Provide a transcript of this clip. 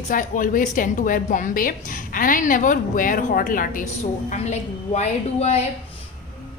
I always tend to wear Bombay and I never wear Hot Latte. So I'm like, why do I